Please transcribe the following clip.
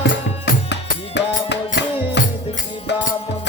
কিবা মসজিদ কিবা।